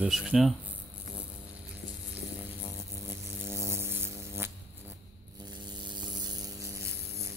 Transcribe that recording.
Powierzchnia.